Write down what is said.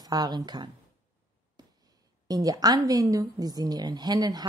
Fahren kann. In der Anwendung, die Sie in Ihren Händen